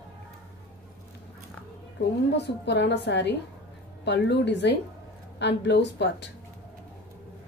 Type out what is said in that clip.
ரொம்ப சூப்பரான saree. Pallu design and blouse part.